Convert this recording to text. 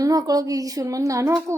ಹಾಕೊಳಕ್ಕೆ ಈಗ ಶುರು ಮಾಡಿ ನಾನು ಹಾಕೋ.